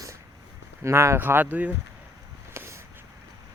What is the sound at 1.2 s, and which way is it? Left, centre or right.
Speech, right.